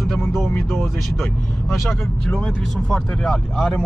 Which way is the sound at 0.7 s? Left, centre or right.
Centre.